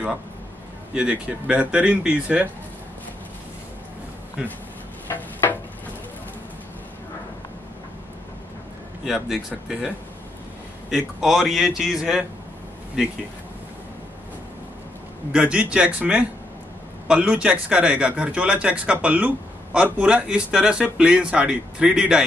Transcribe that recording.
आप ये देखिए, बेहतरीन पीस है। ये आप देख सकते हैं। एक और ये चीज है, देखिए गजी चेक्स में पल्लू चेक्स का रहेगा, घरचोला चेक्स का पल्लू और पूरा इस तरह से plane sari 3D dyeing.